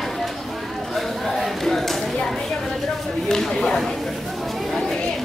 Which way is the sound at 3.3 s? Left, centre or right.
Centre.